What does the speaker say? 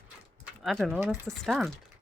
I don't know, that's the stand.